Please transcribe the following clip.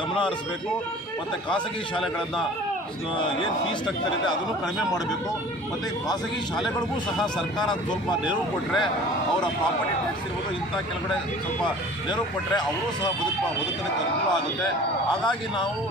ಗಮನ ಹರಿಸಬೇಕು. ಮತ್ತು ಖಾಸಗಿ ಶಾಲೆಗಳನ್ನು ಏನು ಫೀಸ್ ಸ್ಟ್ರಕ್ಚರ್ ಇದೆ ಅದನ್ನು ಕಡಿಮೆ ಮಾಡಬೇಕು. ಮತ್ತು ಖಾಸಗಿ ಶಾಲೆಗಳಿಗೂ ಸಹ ಸರ್ಕಾರ ಸ್ವಲ್ಪ ನೆರವು ಕೊಟ್ಟರೆ, ಅವರ ಪ್ರಾಪರ್ಟಿ ಟ್ಯಾಕ್ಸ್ ಇರ್ಬೋದು, ಇಂಥ ಕೆಲಗಡೆ ಸ್ವಲ್ಪ ನೆರವು ಕೊಟ್ಟರೆ ಅವರು ಸಹ ಬದುಕೋದಕ್ಕೆ ಅನುಕೂಲ ಆಗುತ್ತೆ. ಹಾಗಾಗಿ ನಾವು.